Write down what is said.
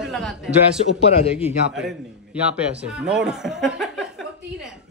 जो ऐसे ऊपर आ जाएगी यहाँ पे, यहाँ पे ऐसे। नो, वो तीन है।